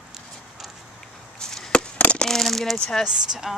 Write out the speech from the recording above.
And I'm going to test